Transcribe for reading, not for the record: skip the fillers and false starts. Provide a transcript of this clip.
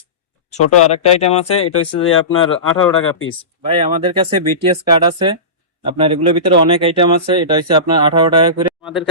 ছোট আরেকটা আইটেম আছে, এটা হচ্ছে যে আপনার 18 টাকা পিস। ভাই আমাদের কাছে বিটিএস কার্ড আছে, আপনার এগুলোর ভিতরে অনেক আইটেম আছে। এটা হচ্ছে আপনার 18 টাকা করে। আমাদের।